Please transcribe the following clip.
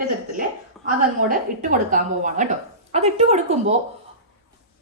ചെയ്തെടുത്തില്ലേ, അതങ്ങോട്ട് ഇട്ട് കൊടുക്കാൻ പോവാണ് കേട്ടോ. അത് ഇട്ട് കൊടുക്കുമ്പോൾ